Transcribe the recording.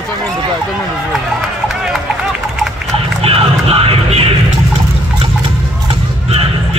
对面不在，对面不是。